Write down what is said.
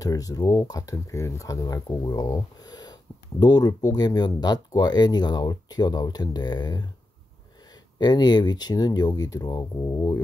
로 같은 표현 가능할 거고요. No를 뽀개면 not과 any가 튀어나올 텐데 any의 위치는 여기 들어가고.